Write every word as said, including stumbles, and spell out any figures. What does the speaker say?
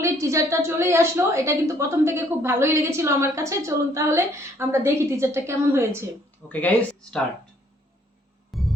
টিজারটা চলেই আসলো। এটা কিন্তু প্রথম থেকে খুব ভালোই লেগেছিল আমার কাছে। চলুন তাহলে আমরা দেখি টিজারটা কেমন হয়েছে। Okay guys, start.